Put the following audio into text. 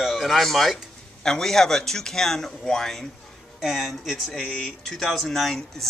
And I'm Mike. And we have a Tucan wine, and it's a 2009